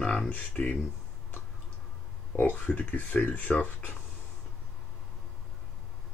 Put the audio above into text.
Anstehen, auch für die Gesellschaft.